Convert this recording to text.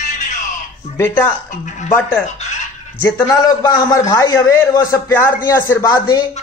बेटा, बट जितना लोग बा हमार भाई हवे, वो सब प्यार दी, आशीर्वाद दी।